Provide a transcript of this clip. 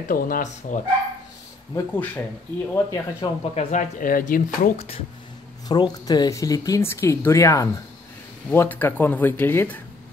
Это у нас вот. Мы кушаем. И вот я хочу вам показать один фрукт. Фрукт филиппинский, дуриан. Вот как он выглядит.